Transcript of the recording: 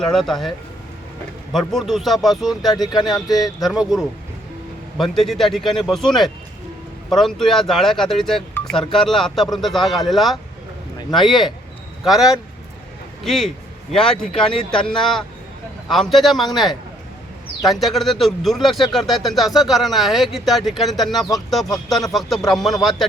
लढत आहे. भरपूर दिवसापासून त्या ठिकाणी आमचे धर्मगुरू भंतेजी त्या ठिकाणी बसून आहेत, परंतु या जाळ्या कातडीच्या सरकारला आतापर्यंत जाग आलेला नाही आहे. कारण की या ठिकाणी त्यांना आमच्या ज्या मागण्या आहेत त्यांच्याकडे ते दुर्लक्ष करतायत. त्यांचं असं कारण आहे की त्या ठिकाणी त्यांना फक्त फक्त आणि फक्त ब्राह्मणवाद त्या.